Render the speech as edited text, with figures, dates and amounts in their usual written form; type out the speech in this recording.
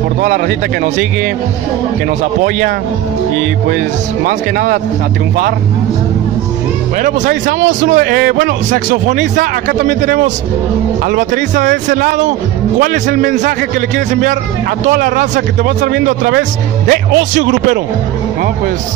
Por toda la racita que nos sigue, que nos apoya y pues más que nada a triunfar. Bueno, pues ahí estamos, uno de, bueno, saxofonista. Acá también tenemos al baterista de ese lado. ¿Cuál es el mensaje que le quieres enviar a toda la raza que te va a estar viendo a través de Ocio Grupero? No, pues.